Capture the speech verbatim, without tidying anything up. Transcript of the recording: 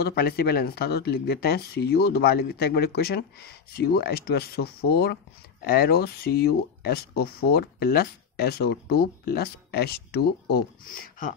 तो पहले से बैलेंस था तो लिख देते हैं सी यू, दोबारा लिख देते हैं एक बार equation, C U H two S O four arrow C U S O four plus S O two plus H two O. हाँ।